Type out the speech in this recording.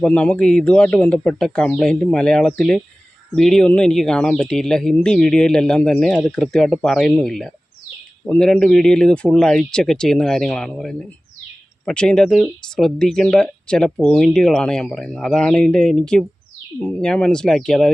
അപ്പം നമുക്ക് ഇതുമായിട്ട് ബന്ധപ്പെട്ട കംപ്ലൈൻറ്റ് മലയാളത്തിൽ വീഡിയോ ഒന്നും എനിക്ക് കാണാൻ പറ്റിയില്ല. ഹിന്ദി വീഡിയോയിലെല്ലാം തന്നെ അത് കൃത്യമായിട്ട് പറയുന്നുമില്ല. ഒന്ന് രണ്ട് വീഡിയോയിൽ ഇത് ഫുൾ അഴിച്ചൊക്കെ ചെയ്യുന്ന കാര്യങ്ങളാണ് പറയുന്നത്. പക്ഷേ ഇതിന്റെ അകത്ത് ശ്രദ്ധിക്കേണ്ട ചില പോയിൻറ്റുകളാണ് ഞാൻ പറയുന്നത്. അതാണ് ഇതിന്റെ ഞാൻ മനസ്സിലാക്കിയത്. അതായത്.